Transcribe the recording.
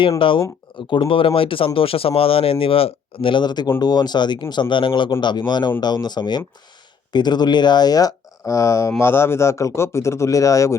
ഉണ്ടാവും. കുടുംബപരമായിട്ട് സന്തോഷ, സമാധാനം എന്നിവ നിലനിർത്തി കൊണ്ടുപോകാൻ സാധിക്കും. സന്താനങ്ങളെ കൊണ്ട് അഭിമാനം ഉണ്ടാവുന്ന സമയം. പിതൃതുല്യരായ മാതാപിതാക്കൾക്കോ പിതൃതുല്യരായ.